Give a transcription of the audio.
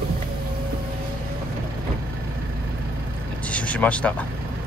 自首しました。